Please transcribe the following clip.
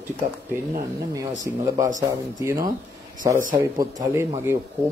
ටිකක් පෙන්වන්න. මේවා සිංහල භාෂාවෙන් තියෙනවා. සරසවි පොත්හලේ මගේ ඔක්කොම.